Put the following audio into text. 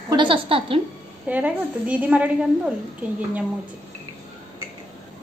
ಕೂಡ ಸಸ್ತಾತು. ಬೇರೆ ಗೊತ್ತು ದೀದಿ ಮರಡಿಗಂದು ಕೆಂಜಿ ಮೂಚಿ.